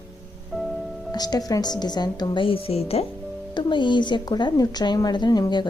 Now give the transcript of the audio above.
ಅಷ್ಟೇ friends, design ತುಂಬ easy ಇದೆ. ತುಂಬ ಈಸಿಯಾಗಿ ಕೂಡ ನೀವು ಟ್ರೈ ಮಾಡಿದ್ರೆ ನಿಮಗೆ.